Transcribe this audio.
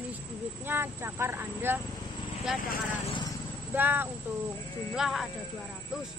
Jenis bibitnya jacaranda ya, jacaranda untuk jumlah ada 200.